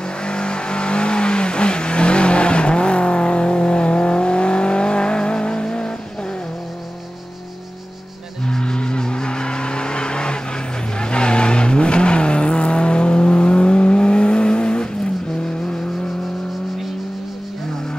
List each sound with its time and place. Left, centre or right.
0.2 s vehicle: left
8.5 s vehicle: left